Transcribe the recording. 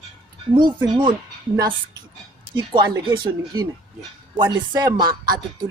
Moving on, nasikia iko allegation ingine. Walisema ati.